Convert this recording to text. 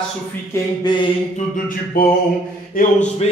Fiquem bem, tudo de bom. Eu os vejo.